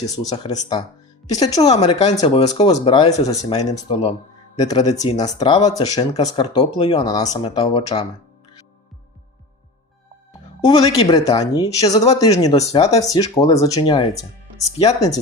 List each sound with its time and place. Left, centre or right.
0.0 s speech: centre
10.7 s speech: left